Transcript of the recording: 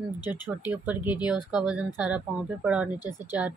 जो छोटी ऊपर गिरी है उसका वज़न सारा पाँव पे पड़ा और नीचे से चार।